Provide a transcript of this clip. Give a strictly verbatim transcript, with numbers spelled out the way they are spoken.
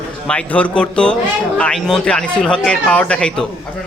মারধর করতো, আইনমন্ত্রী আনিসুল হকের পাওয়ার দেখাইতো।